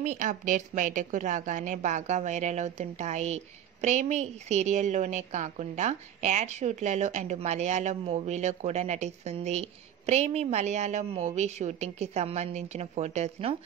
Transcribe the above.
ప్రేమి అప్డేట్స్ బయటకు రాగానే బాగా వైరల్ అవుతుంటాయి. ప్రేమి సీరియల్లోనే కాకుండా యాడ్ షూట్లలో అండ్ మలయాళం మూవీలో కూడా నటిస్తుంది. ప్రేమి మలయాళం మూవీ షూటింగ్కి సంబంధించిన ఫొటోస్ను.